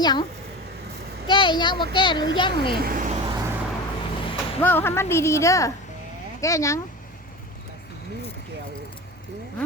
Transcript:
หยัง แก้หยังว่าแก้หรือยังนี่ เว้าให้มันดีๆเด้อ แก้หยัง กะสิมีแก้ว